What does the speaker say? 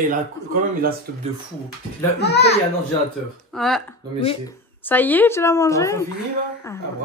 Il a quand même, il a un setup de fou. Il a une play et un ordinateur. Ouais. Non mais c'est. Ça y est, tu l'as mangé? T'as enfin fini là? Ah.